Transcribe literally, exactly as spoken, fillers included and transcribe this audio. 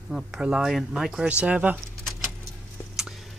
A ProLiant microserver.